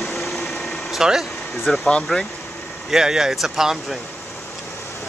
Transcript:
Sorry? Is it a palm drink? Yeah, it's a palm drink.